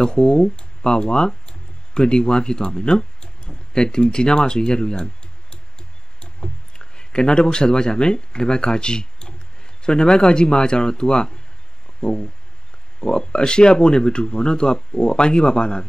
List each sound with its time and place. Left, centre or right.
0.0 s speech: left
12.0 s a sound: left
13.0 s speech: left